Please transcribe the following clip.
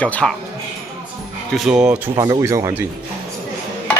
较差，就说厨房的卫生环境。